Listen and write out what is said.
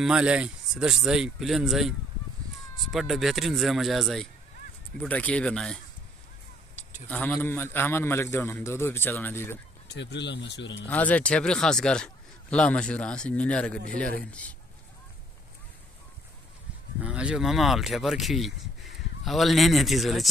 माले सदस्य जाई प्लेन जाई स्पट बेहतरीन जाई मजा जाई बूटा के बनाए। अहमद मलिक देवण दो दो पिछा दोना दीबन ठेपरी ला मशहूर है। आज ठेपरी खास कर ला मशहूर है निलियार ढिलियार। अजो मामा हाल ठेपर खी अवल नहीं थी।